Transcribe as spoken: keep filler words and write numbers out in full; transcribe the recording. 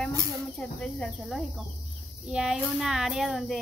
Hemos ido muchas veces al zoológico y hay una área donde